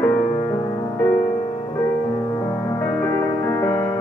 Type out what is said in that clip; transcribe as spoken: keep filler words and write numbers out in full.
(no speech)